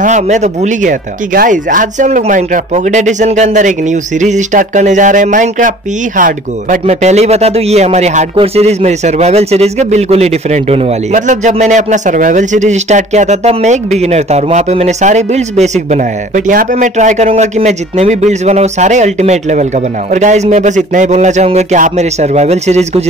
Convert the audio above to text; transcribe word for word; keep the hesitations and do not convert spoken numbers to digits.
हाँ, मैं तो भूल ही गया था कि गाइस आज से हम लोग Minecraft pocket addition के अंदर एक new series start करने जा रहे हैं, Minecraft P hardcore. But मैं पहले ही बता दूं, ये हमारी हार्डकोर सीरीज मेरी सर्वाइवल सीरीज के बिल्कुल ही डिफरेंट होने वाली है। मतलब जब मैंने अपना survival series start किया था तब मैं एक बिगिनर था और वहाँ पे मैंने सारे बिल्ड्स बेसिक बनाए हैं। बट यहाँ पे मैं ट्राई करूंगा कि मैं जितने भी बिल्ड्स बनाऊं सारे अल्टीमेट लेवल का बनाऊं। और गाइज मैं बस इतना ही बोलना चाहूंगा कि आप मेरे सर्वाइवल सीरीज को।